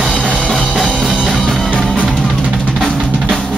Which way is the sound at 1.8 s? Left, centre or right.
Left.